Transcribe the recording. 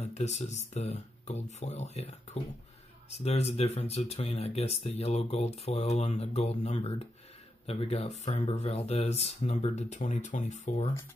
This is the gold foil. Yeah, cool. So there's a difference between, I guess, the yellow gold foil and the gold numbered that we got. Framber Valdez numbered to 2024.